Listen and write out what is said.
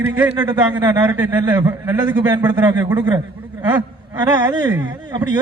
என்னட்டு தாங்க, நான் நல்லதுக்கு பயன்படுத்துறாங்க கொடுக்குறேன். ஆனா அது அப்படி.